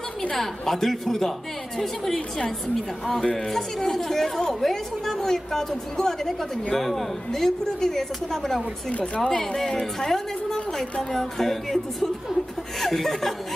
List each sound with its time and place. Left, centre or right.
0.3 s a woman's voice: centre
8.9 s a woman's voice: left
9.2 s a woman's voice: centre